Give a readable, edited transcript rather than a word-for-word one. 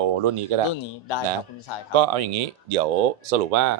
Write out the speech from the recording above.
รุ่นนี้ก็ได้ รุ่นนี้ได้ครับคุณผู้ชายครับ ก็เอาอย่างนี้เดี๋ยวสรุปว่า